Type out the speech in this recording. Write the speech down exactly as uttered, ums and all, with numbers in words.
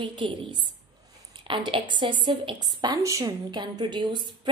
Caries. And excessive expansion can produce